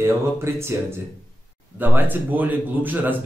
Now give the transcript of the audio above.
Левого предсердия. Давайте более глубже разберемся.